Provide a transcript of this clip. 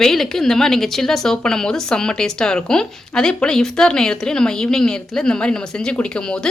வெயிலுக்கு இந்த மாதிரி நீங்கள் சில்லாக சர்வ் பண்ணும்போது செம்ம டேஸ்ட்டாக இருக்கும். அதே போல் இஃப்தார் நேரத்துலேயும் நம்ம ஈவினிங் நேரத்தில் இந்த மாதிரி நம்ம செஞ்சு குடிக்கும் போது.